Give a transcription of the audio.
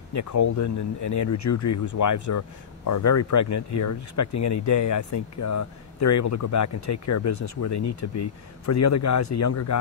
Nick Holden and Andrew Joudrey, whose wives are very pregnant here, expecting any day. I think they're able to go back and take care of business where they need to be. For the other guys, the younger guys,